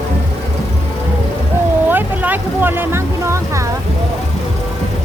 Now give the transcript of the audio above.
โอ้ยเป็นร้อยขบวนเลยมั้งพี่น้องค่ะ